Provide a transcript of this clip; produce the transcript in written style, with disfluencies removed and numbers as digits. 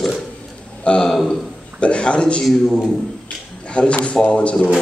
But how did you fall into the role?